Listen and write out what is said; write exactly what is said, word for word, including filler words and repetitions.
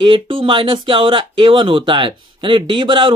A two minus क्या हो रहा है ए वन होता है, यानी डी बराबर।